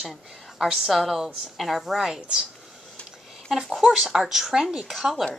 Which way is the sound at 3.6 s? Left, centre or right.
Centre.